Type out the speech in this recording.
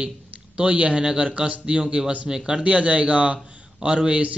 तो यह नगर कसदियों के वश में कर दिया जाएगा और वे इसे।